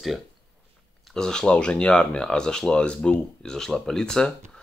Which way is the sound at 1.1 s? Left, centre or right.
Centre.